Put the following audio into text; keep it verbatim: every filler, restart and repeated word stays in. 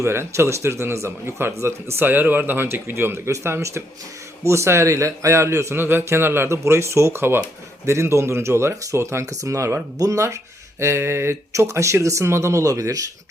Veren çalıştırdığınız zaman yukarıda zaten ısı ayarı var. Daha önceki videomda göstermiştim. Bu ısı ayarı ile ayarlıyorsunuz ve kenarlarda burayı soğuk hava, derin dondurucu olarak soğutan kısımlar var. Bunlar e, çok aşırı ısınmadan olabilir.